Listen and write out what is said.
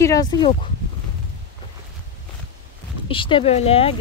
Kirazı yok. İşte böyle.